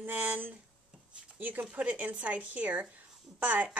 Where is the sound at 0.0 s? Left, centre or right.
Right.